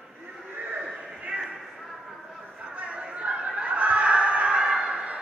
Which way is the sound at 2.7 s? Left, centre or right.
Right.